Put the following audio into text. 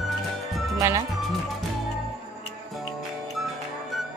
Gimana?